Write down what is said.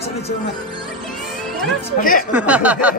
ちゃめちゃうまい。めちゃめちゃうまい。